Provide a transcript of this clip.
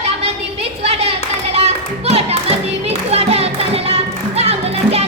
पोटामध्ये बिचवा ढकलला, पोटामध्ये बिचवा ढकलला. रावण.